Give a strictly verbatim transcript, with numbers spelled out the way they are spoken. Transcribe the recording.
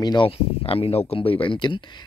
Amino, Amino Combi bảy mươi chín.